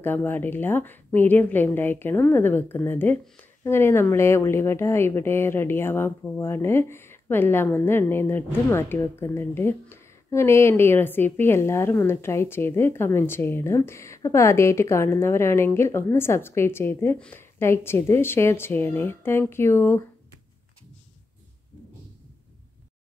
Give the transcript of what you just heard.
വെക്കാൻ പാടില്ല, മീഡിയം ഫ്ലെയിമിലായിരിക്കണം അത് വെക്കുന്നത്. അങ്ങനെ നമ്മളെ ഉള്ളിവട ഇവിടെ റെഡിയാവാൻ പോവാണ്. അപ്പോൾ എല്ലാം ഒന്ന് എണ്ണയിൽ നിന്നെടുത്ത് മാറ്റി വെക്കുന്നുണ്ട്. അങ്ങനെ എന്റെ ഈ റെസിപ്പി എല്ലാവരും ഒന്ന് ട്രൈ ചെയ്ത് കമൻറ്റ് ചെയ്യണം. അപ്പോൾ ആദ്യമായിട്ട് കാണുന്നവരാണെങ്കിൽ ഒന്ന് സബ്സ്ക്രൈബ് ചെയ്ത് ലൈക്ക് ചെയ്ത് ഷെയർ ചെയ്യണേ. Thank.